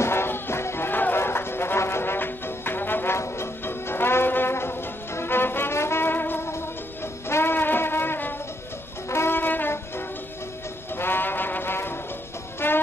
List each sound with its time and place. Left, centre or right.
0.0 s music: left
3.2 s music: left
9.1 s wind instrument: left
11.0 s brass instrument: left
12.5 s music: left